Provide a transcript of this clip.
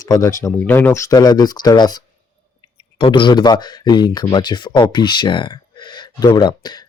Wpadać na mój najnowszy teledysk teraz. Podróże 2, link macie w opisie. Dobra.